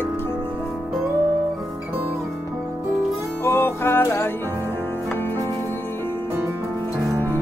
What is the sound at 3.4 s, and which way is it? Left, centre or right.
Music, left.